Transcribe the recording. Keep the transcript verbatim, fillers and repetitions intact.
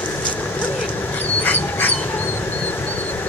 Come here.